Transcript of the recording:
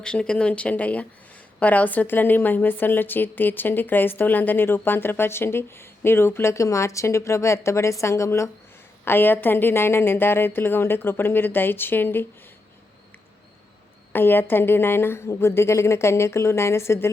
రక్షణ కింద ఉంచండి అయ్యా. వారి అవసరతలన్నీ మహిమస్థంలో తీర్చండి. క్రైస్తవులందరినీ రూపాంతరపరచండి, నీ రూపులోకి మార్చండి ప్రభు. ఎత్తబడే సంఘంలో అయ్యా తండ్రి నాయన నిందారహితులుగా ఉండే కృపను మీరు దయచేయండి అయ్యా తండ్రి నాయన. బుద్ధి కలిగిన కన్యకులు నాయన సిద్ధులు.